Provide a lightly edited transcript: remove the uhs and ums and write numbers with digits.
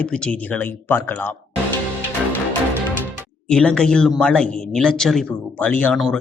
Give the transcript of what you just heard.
செய்திகளை பார்க்கலாம். இலங்கையில் மழை, நிலச்சரிவு, பலியானோர்.